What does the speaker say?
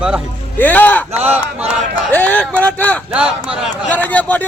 आहे. एक लाख मराठा, एक मराठा, लाख मराठा. जरांगे पाटील.